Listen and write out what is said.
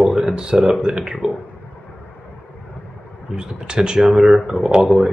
It and set up the interval. Use the potentiometer, go all the way.